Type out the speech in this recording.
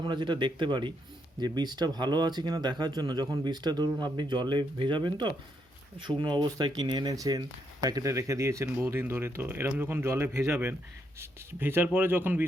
আমরা যেটা দেখতে পারি যে বীজটা ভালো আছে কিনা দেখার জন্য, যখন বীজটা ধরুন আপনি জলে ভেজাবেন, তো শুকনো অবস্থায় কিনে এনেছেন, প্যাকেটে রেখে দিয়েছেন বহুদিন ধরে, তো এরকম যখন জলে ভেজাবেন, ভেজার পরে যখন।